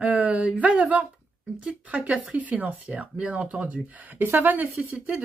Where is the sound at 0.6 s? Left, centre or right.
Right.